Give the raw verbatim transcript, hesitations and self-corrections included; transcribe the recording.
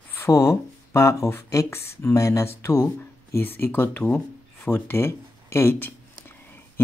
four power of x minus two is equal to forty-eight.